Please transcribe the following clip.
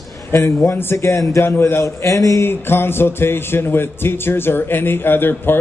And once again done without any consultation with teachers or any other